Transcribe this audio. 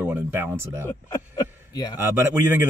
one and balance it out. Yeah. But what do you think of